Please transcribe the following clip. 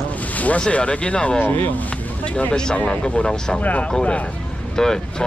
有我细汉的囡仔无？要送人，阁无人送，够可怜的。对。